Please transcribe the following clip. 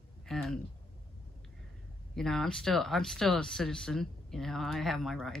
And, you know, I'm still a citizen. You know, I have my rights.